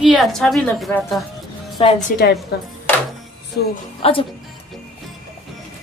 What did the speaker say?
ये अच्छा भी लग रहा था, फैंसी टाइप का। सो अच्छा।